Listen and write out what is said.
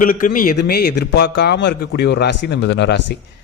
உங்களுக்குன்னு எதுவுமே எதிர்பார்க்காம இருக்கக்கூடிய ஒரு ராசி இந்த மிதுன ராசி.